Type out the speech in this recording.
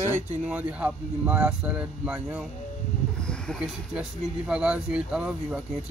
Eita, não ande rápido demais, acelere demais não. Porque se tivesse vindo devagarzinho, ele tava vivo aqui entre.